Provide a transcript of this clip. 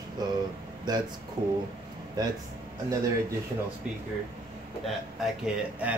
So that's cool. That's another additional speaker that I can add.